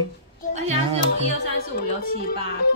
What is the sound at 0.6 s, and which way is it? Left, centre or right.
Speech, centre.